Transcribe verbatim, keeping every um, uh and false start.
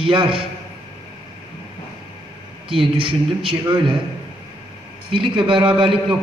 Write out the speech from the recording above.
Yer diye düşündüm ki öyle. Birlik ve beraberlik.